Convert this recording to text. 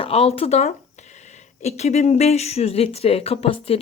Altı da 2500 litre kapasiteli.